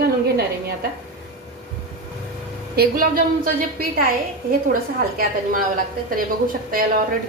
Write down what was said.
घालून घेणार आहे मी आता. हे गुलाबजामुनचं जे पीठ आहे हे थोडंसं हलक्या हाताने मळावं लागतं. तर हे बघू शकता, याला ऑलरेडी.